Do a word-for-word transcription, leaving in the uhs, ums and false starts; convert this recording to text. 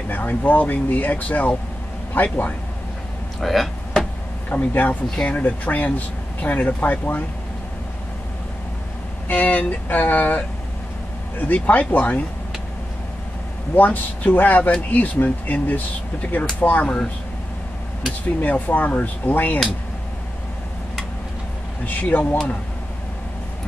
Now involving the X L pipeline. Oh, yeah? Coming down from Canada, Trans-Canada Pipeline. And uh, the pipeline wants to have an easement in this particular farmer's, this female farmer's land. And she don't want to.